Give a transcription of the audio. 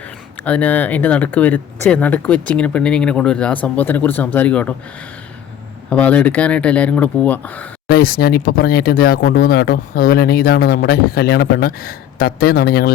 അതിന് അതിന്റെ നടുക്ക് വെച്ച് ഇങ്ങനെ പെണ്ണിനെ ഇങ്ങനെ കൊണ്ടുവരുന്നത്, ആ സംഭവത്തിനെക്കുറിച്ച് സംസാരിക്കും കേട്ടോ. അപ്പോൾ അത് എടുക്കാനായിട്ട് എല്ലാവരും കൂടെ പോവുക. ഗൈസ്, ഞാനിപ്പോൾ പറഞ്ഞ ഐറ്റം ആ കൊണ്ടുപോകുന്ന കേട്ടോ. അതുപോലെ തന്നെ ഇതാണ് നമ്മുടെ കല്യാണ പെണ്ണ്, തത്തേന്നാണ് ഞങ്ങൾ.